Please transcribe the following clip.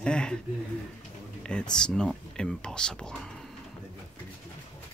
It's not impossible.